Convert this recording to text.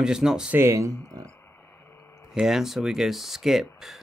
I'm just not seeing here, so we go skip.